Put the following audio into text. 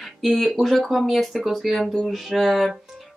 I urzekła mnie z tego względu, że